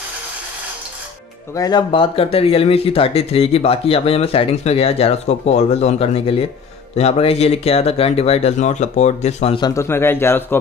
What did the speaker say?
तो गाइस अब बात करते हैं Realme C33 की। बाकी यहाँ पे मैं सेटिंग्स में गया जायरोस्कोप को ऑलवेज ऑन करने के लिए, तो यहाँ पर गाइस ये लिखा आया था current device does not support this function. तो उसमें गाइस जायरोस्कोप।